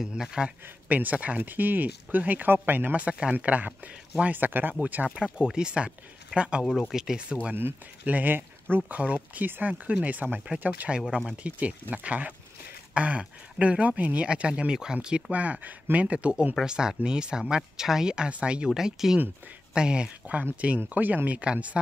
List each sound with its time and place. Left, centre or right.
0.2 s speech: centre
0.8 s speech: right
6.6 s speech: centre
8.0 s speech: right
8.9 s speech: right
11.0 s speech: centre
11.4 s speech: right